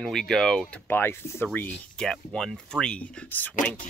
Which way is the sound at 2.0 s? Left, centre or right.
Centre.